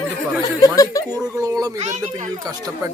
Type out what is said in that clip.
പറയാ, മണിക്കൂറുകളോളം ഇവരുടെ പിന്നിൽ കഷ്ടപ്പെട്ട.